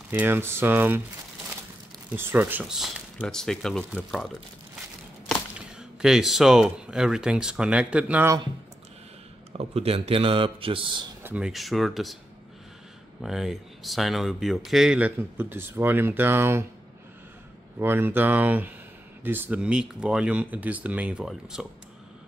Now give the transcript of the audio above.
And some instructions. Let's take a look at the product. Okay, so everything's connected now. I'll put the antenna up just to make sure that my signal will be okay. Let me put this volume down, volume down. This is the mic volume and this is the main volume. So.